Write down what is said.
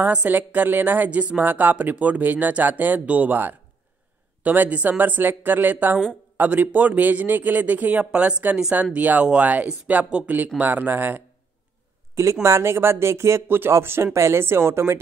माह सेलेक्ट कर लेना है जिस माह का आप रिपोर्ट भेजना चाहते हैं 2 बार। तो मैं दिसंबर सेलेक्ट कर लेता हूं। अब रिपोर्ट भेजने के लिए देखिए यहाँ प्लस का निशान दिया हुआ है, इस पर आपको क्लिक मारना है। क्लिक मारने के बाद देखिए कुछ ऑप्शन पहले से ऑटोमेटिक।